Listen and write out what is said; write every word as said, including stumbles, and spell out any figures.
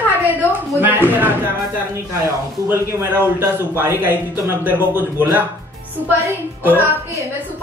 खा गए दो मुझे। मैं तेरा अचार अचार नहीं खाया हूँ, तू बल्कि मेरा उल्टा सुपारी खाई थी तो मैं तेरे को कुछ बोला? सुपारी? तो? और आपके मैं।